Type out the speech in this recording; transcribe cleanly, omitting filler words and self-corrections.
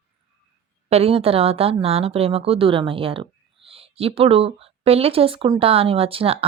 పెరిగిన తర్వాత నాన్న ప్రేమకు దూరమయ్యారు. ఇప్పుడు పెళ్లి చేసుకుంటా అని వచ్చిన.